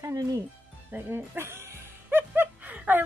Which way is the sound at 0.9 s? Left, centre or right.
Right.